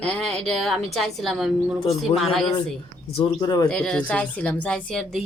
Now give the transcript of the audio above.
হ্যাঁ, এটা আমি চাইছিলাম, আমি মনে করছি মারা গেছে। জোর করে বাইর এটা করতেছে। চাইছিলাম, চাইছি আর দেখি।